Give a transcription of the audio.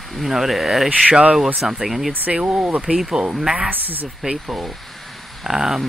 You know, at a show or something, and you'd see all the people, masses of people.